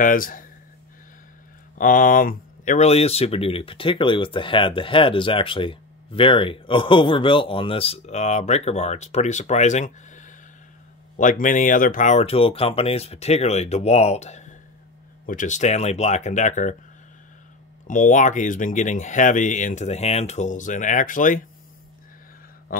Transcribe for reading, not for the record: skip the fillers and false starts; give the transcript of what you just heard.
Because it really is Super Duty, particularly with the head. The head is actually very overbuilt on this breaker bar. It's pretty surprising. Like many other power tool companies, particularly DeWalt, which is Stanley Black & Decker, Milwaukee has been getting heavy into the hand tools. And actually,